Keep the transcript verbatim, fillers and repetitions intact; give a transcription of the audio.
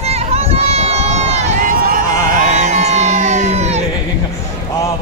I'm dreaming of.